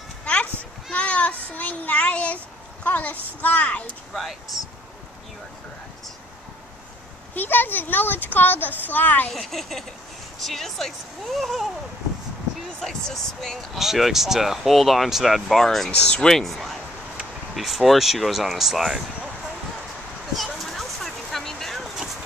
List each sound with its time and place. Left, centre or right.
0.2 s sheep: left
0.9 s a sound: left
4.1 s speech: centre
7.3 s a child's voice: left
9.3 s speech: centre
12.8 s speech: centre
15.9 s a woman's voice: left
16.3 s speech: centre
20.5 s vehicle: centre